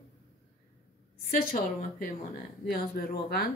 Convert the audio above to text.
3/4 پیمانه نیاز به روغن.